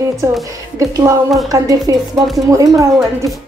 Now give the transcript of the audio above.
قلت اللهم نبقى ندير فيه الصبابط. المهم راه عندي.